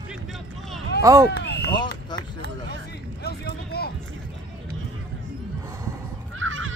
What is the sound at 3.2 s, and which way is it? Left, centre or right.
Vehicle, left.